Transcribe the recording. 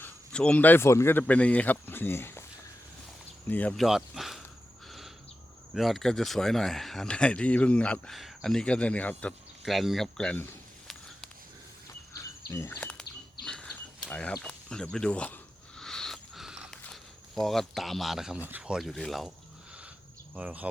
ชะอมได้ฝนก็จะเป็นอย่างนี้ครับ นี่ นี่ครับยอด ยอดก็จะสวยหน่อย อันไหนที่เพิ่งงัด อันนี้ก็จะนี่ครับจะแกลนครับแกลน นี่ ไปครับ เดี๋ยวไปดู พ่อก็ตามมานะครับพ่ออยู่ในเล้า พ่อเข้า